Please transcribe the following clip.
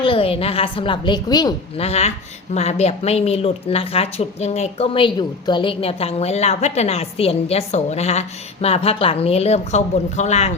เลยนะคะสำหรับเลขวิ่งนะคะ มาแบบไม่มีหลุดนะคะ ฉุดยังไงก็ไม่อยู่ตัวเลขแนวทางไว้ลาวพัฒนาเซียนยโสนะคะ มาพักหลังนี้เริ่มเข้าบนเข้าล่าง